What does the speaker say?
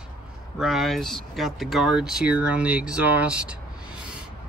Rise, got the guards here on the exhaust.